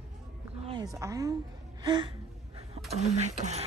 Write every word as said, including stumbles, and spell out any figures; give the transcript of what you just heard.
Guys, I am, oh my God.